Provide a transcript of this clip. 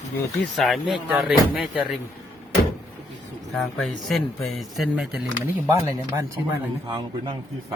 อยู่ที่สายแม่จริมแม่จริม ทางไปเส้นแม่จริมอันนี้อยู่บ้านอะไรเนี่ยบ้านชื่อบ้านอะไรนะ ทางไปนั่งที่